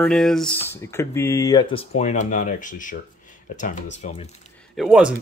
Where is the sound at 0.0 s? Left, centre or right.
Centre; by 4.5 s left.